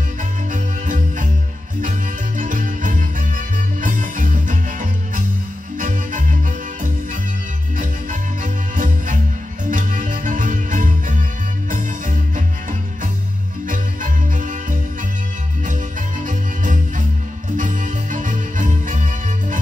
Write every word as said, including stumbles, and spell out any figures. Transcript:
(no speech)